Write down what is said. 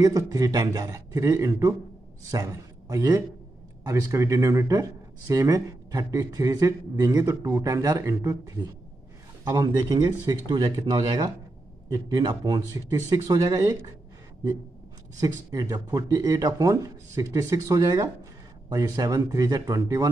तो 3 टाइम जा रहा है, 3 इंटू 7। और ये अब इसका भी डिनोमिनेटर सेम है, 33 से देंगे तो 2 टाइम जा रहा है इंटू 3। अब हम देखेंगे 6 2 जा कितना हो जाएगा, 18 अपॉन 66 हो जाएगा एक, ये 6 8 जा 48 अपॉन 66 हो जाएगा, और ये 7 3 जा 21।